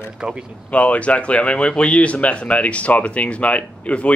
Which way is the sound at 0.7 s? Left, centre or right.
Left.